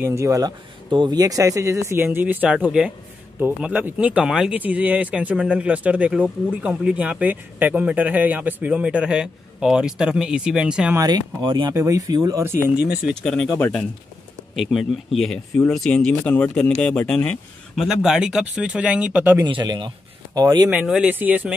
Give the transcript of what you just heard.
CNG वाला। तो VXI से जैसे CNG भी स्टार्ट हो गया है। तो मतलब इतनी कमाल की चीज़ें है। इसका इंस्ट्रूमेंटल क्लस्टर देख लो, पूरी कंप्लीट। यहाँ पे टैकोमीटर है, यहाँ पे स्पीडोमीटर है, और इस तरफ में AC vents हैं हमारे, और यहाँ पे वही फ्यूल और CNG में स्विच करने का बटन, एक मिनट में ये है, फ्यूल और CNG में कन्वर्ट करने का ये बटन है। मतलब गाड़ी कब स्विच हो जाएंगी पता भी नहीं चलेगा। और ये मैनुअल AC है इसमें।